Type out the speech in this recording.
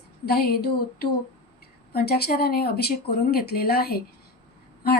दही, दूध, तूप, पंचाक्षराने अभिषेक करून घेतलेला आहे.